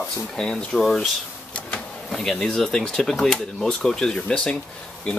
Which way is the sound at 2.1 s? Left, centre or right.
Centre.